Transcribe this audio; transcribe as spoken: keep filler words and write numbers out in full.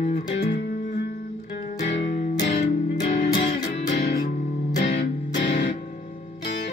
(no speech)